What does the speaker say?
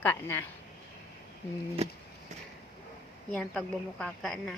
Na. Yan, pag bumukaka na.